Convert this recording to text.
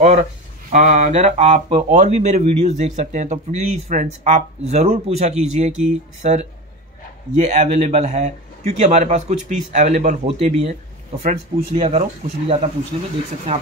और अगर आप और भी मेरे वीडियोस देख सकते हैं तो प्लीज़ फ्रेंड्स आप ज़रूर पूछा कीजिए कि सर ये अवेलेबल है, क्योंकि हमारे पास कुछ पीस अवेलेबल होते भी हैं। तो फ्रेंड्स पूछ लिया करो, कुछ नहीं जाता पूछने में। देख सकते हैं आप।